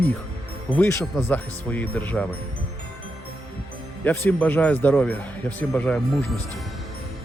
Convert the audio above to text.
Вийшов на захист своєї держави. Я всім бажаю здоров'я, я всім бажаю мужності.